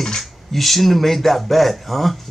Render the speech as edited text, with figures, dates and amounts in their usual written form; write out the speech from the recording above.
You shouldn't have made that bet, huh?